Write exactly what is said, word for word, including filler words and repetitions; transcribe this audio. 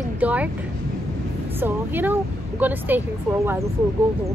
Dark, so you know, we're gonna stay here for a while before we go home.